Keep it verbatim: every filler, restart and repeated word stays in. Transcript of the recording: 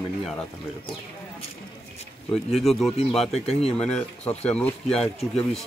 में नहीं आ रहा था मेरे को। तो ये जो दो तीन बातें कही हैं, मैंने सबसे अनुरोध किया है, चूँकि अभी।